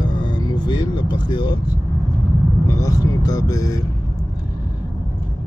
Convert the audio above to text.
המוביל לפחיות, מרחנו אותה.